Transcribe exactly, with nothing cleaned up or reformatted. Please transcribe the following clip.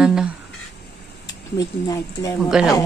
Na. Midnight lemon. Mag-alauna.